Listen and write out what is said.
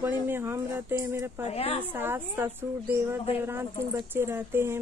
झोपड़ी में हम रहते हैं, मेरा पति, सास, ससुर, देवर, देवरान, 3 बच्चे रहते हैं।